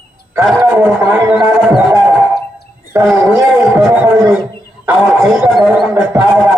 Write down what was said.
கர்ணன் ஒரு மாநிலமாக பிறந்தார். தன் உயர்வை பெறும் பொழுது அவன் செய்த தர்மங்கள் பாதுகாப்பு.